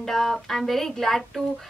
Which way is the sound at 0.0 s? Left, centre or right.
Centre.